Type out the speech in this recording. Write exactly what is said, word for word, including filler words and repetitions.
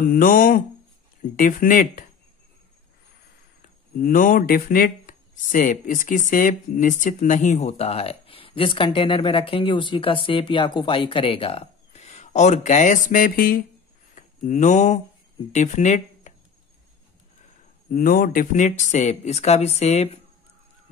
No definite no definite shape, इसकी shape निश्चित नहीं होता है, जिस कंटेनर में रखेंगे उसी का शेप ये ऑक्यूपाई करेगा। और गैस में भी no definite no definite shape, इसका भी शेप।